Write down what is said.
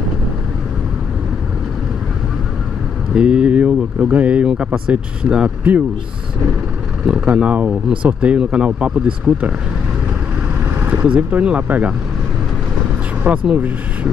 E eu ganhei um capacete da Pius no canal, no sorteio no canal Papo de Scooter. Inclusive tô indo lá pegar. Próximo.